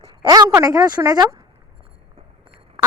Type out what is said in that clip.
এই অঙ্কন, এখানে শুনে যাও।